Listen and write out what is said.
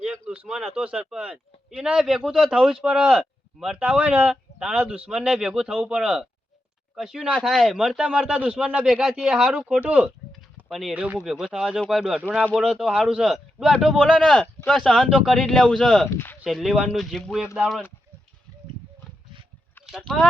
એક દુશ્મન હતો સરપંચ, એને ભેગું તો થવું જ પડે. મરતા હોય ને તારા દુશ્મનને ભેગું થવું પડે. કશું ના થાય, મરતા મરતા દુશ્મનના ભેગા થઈએ સારું ખોટું. પણ એ હું ભેગો થવા જાઉં, કોઈ દોઢું ના બોલો તો સારું છે. દોઢું બોલે ને તો સહન તો કરી જ લેવું છે. છેલ્લી વારનું જીવવું એક દાડો. સરપંચ.